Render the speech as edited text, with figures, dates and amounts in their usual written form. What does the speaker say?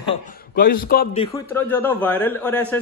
Guys उसको आप देखो इतना ज्यादा वायरल और ऐसे।